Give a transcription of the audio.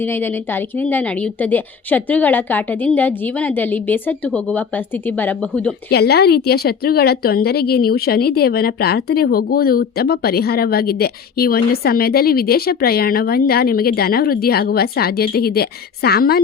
15ನೇ ತಾರೀಕಿನಿಂದ ನಡೆಯುತ್ತದೆ. ಶತ್ರುಗಳ ಕಾಟದಿಂದ ಜೀವನದಲ್ಲಿ ಬೇಸತ್ತು ಹೋಗುವ ಪರಿಸ್ಥಿತಿ ಬರಬಹುದು. ಎಲ್ಲ ರೀತಿಯ ಶತ್ರುಗಳ ತೊಂದರೆಗೆ ನೀವು ಶನಿದೇವನ ಪ್ರಾರ್ಥನೆ ಹೋಗುವುದು ಉತ್ತಮ ಪರಿಹಾರವಾಗಿದೆ. ಈ ಒಂದು ಸಮಯದಲ್ಲಿ ವಿದೇಶ ಪ್ರಯಾಣದಿಂದ ನಿಮಗೆ ಧನವೃದ್ಧಿ ಆಗುವ ಸಾಧ್ಯತೆ ಇದೆ. ಸಾಮಾನ್ಯ.